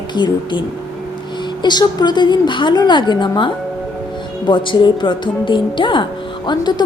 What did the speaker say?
একই রুটিন। এসব প্রতিদিন ভালো লাগে না মা। বছরের প্রথম দিনটা অন্তত।